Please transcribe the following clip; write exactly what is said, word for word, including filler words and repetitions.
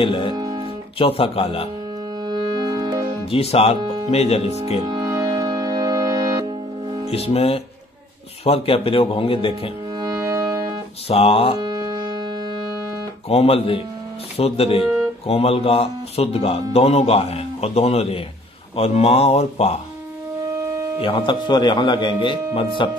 है चौथा काला, जी sharp major scale. इसमें स्वर क्या प्रयोग होंगे देखें। सा, कोमल रे, शुद्ध रे, कोमल गा, शुद्ध गा, दोनों गा हैं और दोनों रे हैं, और माँ और पा, यहाँ तक स्वर यहाँ लगेंगे। मध्य सप्तक।